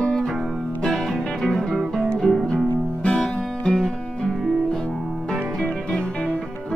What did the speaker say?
(no speech)